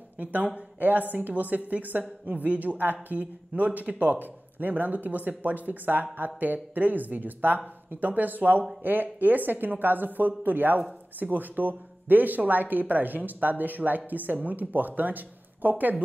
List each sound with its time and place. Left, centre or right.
0.2 s a woman's voice: right